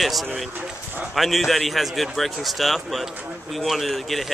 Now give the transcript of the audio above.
And I mean, I knew that he has good breaking stuff, but we wanted to get ahead.